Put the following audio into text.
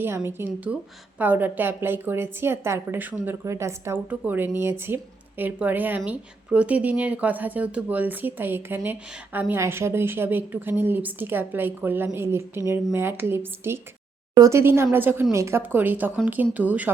আমি কিন্তু পাউডারটা অ্যাপ্লাই করেছি আর তারপরে সুন্দর করে ডাস্ট আউটও করে নিয়েছি। এরপরে আমি প্রতিদিনের কথা যেহেতু বলছি, তাই এখানে আমি আইশ্যাডো হিসাবে একটুখানি লিপস্টিক অ্যাপ্লাই করলাম, ইলেকট্রিনের ম্যাট লিপস্টিক। প্রতিদিন আমরা যখন মেকআপ করি তখন কিন্তু সব